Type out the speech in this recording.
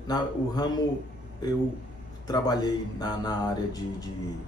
O ramo, eu trabalhei na área de